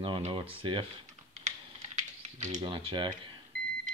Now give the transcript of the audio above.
Now I know it's safe. We're gonna check.